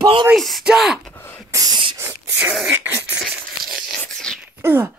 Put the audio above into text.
Bobby, stop!